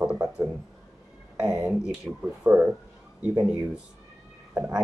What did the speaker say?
For the button, and if you prefer, you can use an.